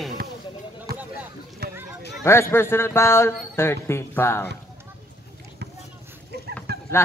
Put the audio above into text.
First personal foul, third team foul.